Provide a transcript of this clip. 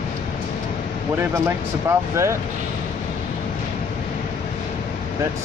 Whatever length's above that, that's